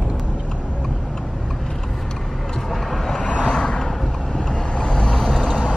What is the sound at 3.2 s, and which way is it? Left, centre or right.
Vehicle, left.